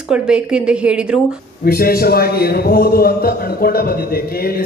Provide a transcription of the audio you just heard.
ಕೊಡಬೇಕು ಎಂದು ಹೇಳಿದರು. ವಿಶೇಷವಾಗಿ ಇರಬಹುದು ಅಂತ ಅನ್ಕೊಂಡ ಬಂದಿದ್ದೆ. KLE.